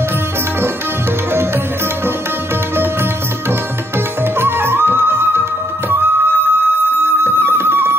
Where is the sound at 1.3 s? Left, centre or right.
Right.